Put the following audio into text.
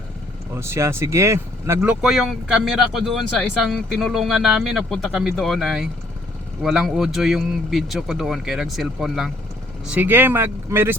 O siya, sige. Nagloko yung camera ko doon sa isang tinulungan namin. Nagpunta kami doon ay walang audio yung video ko doon kaya nag-cellphone lang. Sige, may.